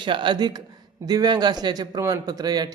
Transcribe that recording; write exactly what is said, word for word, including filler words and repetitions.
अधिक दिव्यांग असल्याचे प्रमाणपत्र या.